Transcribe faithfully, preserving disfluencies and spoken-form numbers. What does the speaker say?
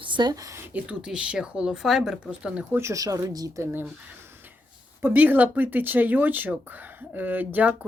Все. І тут іще холофайбер, просто не хочу шарудіти ним. Побігла пити чайочок. Е, Дякую.